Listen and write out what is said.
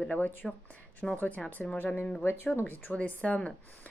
De la voiture. Je n'entretiens absolument jamais mes voitures, donc j'ai toujours des sommes.